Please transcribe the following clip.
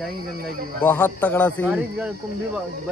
बहुत तगड़ा सीन।